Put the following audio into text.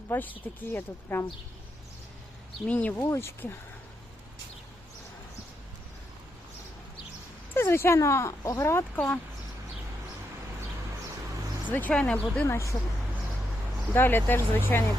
Бачите, такі є тут прям міні-вулички. Це, звичайна оградка, звичайний будиночок. Далі теж звичайний.